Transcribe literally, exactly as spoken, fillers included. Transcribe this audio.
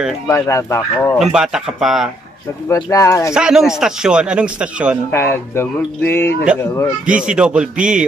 Bata pa ko. Nung bata ka pa. Bata. Sa anong stasyon? Anong stasyon? Sa Double B. Sa Double D C double B.